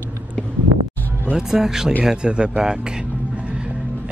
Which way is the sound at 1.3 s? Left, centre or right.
Centre.